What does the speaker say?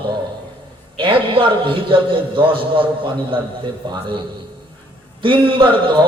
একবার ভিজাতে 10-12 পানি লাগতে পারে, তিনবার।